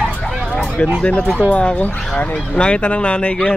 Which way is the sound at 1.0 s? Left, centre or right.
Left.